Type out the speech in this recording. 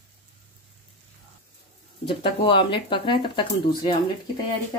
जब तक वो आमलेट पक रहा है तब तक हम दूसरे आमलेट की तैयारी कर।